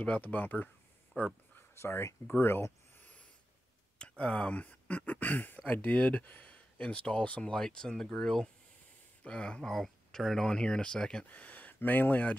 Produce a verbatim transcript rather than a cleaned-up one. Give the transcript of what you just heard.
About the bumper, or sorry, grill. Um, I did install some lights in the grill. Uh, I'll turn it on here in a second. Mainly I